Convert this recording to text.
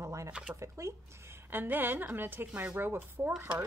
Line up perfectly. And then I'm going to take my row of 4 hearts.